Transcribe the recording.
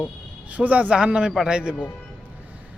সোজা জাহান্নামে পাঠাই দেব।